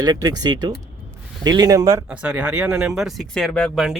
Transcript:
Electric seat, Delhi number, sorry, Haryana number, 6 air bag Bandi.